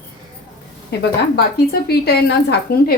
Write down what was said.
हे बघा, बाकीचं पीठ आहे ना झाकून ठेव.